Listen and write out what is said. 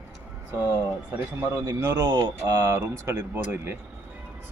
So ಸರಿಸುಮಾರು ಒಂದು 200 ರೂಮ್ಸ್ಗಳಿರ್ಬೋದು ಇಲ್ಲಿ.